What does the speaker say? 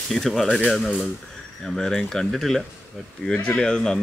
ഇത് വളരുക എന്നുള്ളത് ഞാൻ വേറെയും കണ്ടിട്ടില്ല. ബട്ട് ഇവൻച്വലി അത്.